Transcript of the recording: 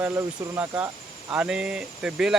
करायला विसरू नका आणि ते बेल.